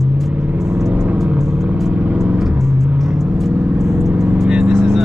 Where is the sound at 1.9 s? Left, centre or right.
Right.